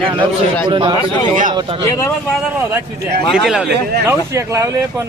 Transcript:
हे दररोज बाजार भाव दाखवते. किती लावले? 901 लावले पण.